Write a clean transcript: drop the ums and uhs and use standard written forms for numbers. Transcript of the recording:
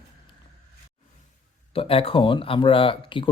তো এখন আমরা কি